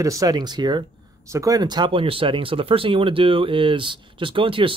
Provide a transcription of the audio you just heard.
To the settings here. So go ahead and tap on your settings. So the first thing you want to do is just go into your